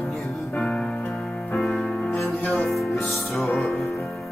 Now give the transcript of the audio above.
Renewed and health restored.